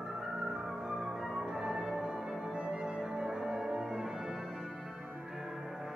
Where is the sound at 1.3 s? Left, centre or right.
Centre.